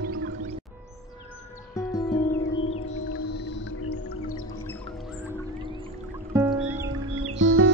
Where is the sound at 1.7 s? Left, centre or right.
Centre.